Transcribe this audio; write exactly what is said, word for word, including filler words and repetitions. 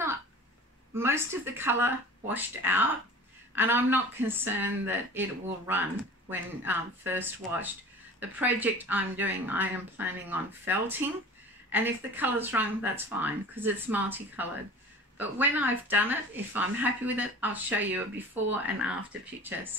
Most of the colour washed out, and I'm not concerned that it will run when um, first washed. The project I'm doing, I am planning on felting, and if the colour's wrong, that's fine because it's multicolored. But when I've done it, if I'm happy with it, I'll show you a before and after picture.